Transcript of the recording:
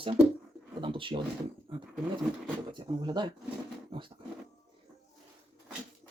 Додам тут ще один камінець, мені подобається, як воно виглядає. Ось так.